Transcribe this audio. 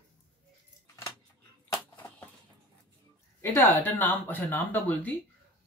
এটার নাম, আচ্ছা নামটা বলতি।